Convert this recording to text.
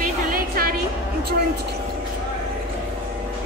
Your legs, Addie. I'm trying to.